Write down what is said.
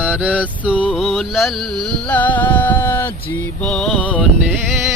রাসূলুল্লাহ, জীবনে।